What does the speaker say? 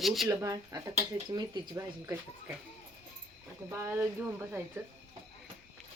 उठलं बाळ, आता कशाची मेथीची भाजी, कशाच काय. आता बाळाला घेऊन बसायचं.